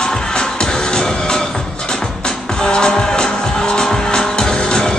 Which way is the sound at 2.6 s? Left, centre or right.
Centre.